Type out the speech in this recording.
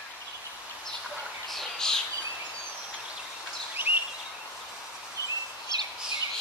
(no speech)